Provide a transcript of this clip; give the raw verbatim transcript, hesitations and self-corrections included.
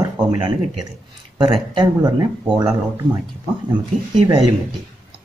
ഫോമിലാണ് കിട്ടിയത്. ഇപ്പോൾ റെക്റ്റാങ്കുലറിനെ പോളറിലോട്ട് മാറ്റിയപ്പോൾ നമുക്ക് ഈ വാല്യൂ കിട്ടി.